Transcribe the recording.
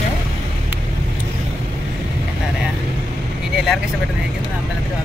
എന്താ പറയുക, വീഡിയോ എല്ലാവർക്കും ഇഷ്ടപ്പെട്ടെന്നായിരിക്കും. അമ്പലത്തിൽ.